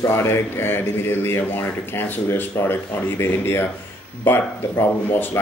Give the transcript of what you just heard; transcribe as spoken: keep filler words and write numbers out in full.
Product, and immediately I wanted to cancel this product on eBay India, but the problem was